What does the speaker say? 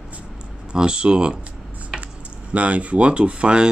And so on. Now, if you want to find